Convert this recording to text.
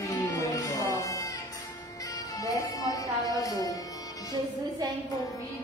Em vós. 18ª dor. Jesus é envolvido.